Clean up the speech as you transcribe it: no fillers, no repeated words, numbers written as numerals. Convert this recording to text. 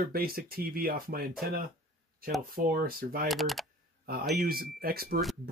Basic TV off my antenna, Channel 4, Survivor. I use Expert.